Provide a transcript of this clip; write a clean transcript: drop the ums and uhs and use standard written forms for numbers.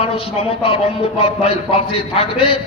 মানুষ মমতা বন্দ্যোপাধ্যায়ের পাশে থাকবে।